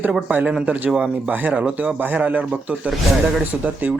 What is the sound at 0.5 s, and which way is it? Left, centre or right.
Speech, centre.